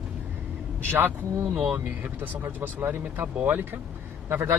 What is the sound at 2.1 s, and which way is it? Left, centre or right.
Speech, right.